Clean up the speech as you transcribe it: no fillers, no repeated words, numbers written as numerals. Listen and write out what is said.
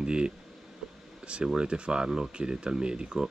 Quindi se volete farlo chiedete al medico.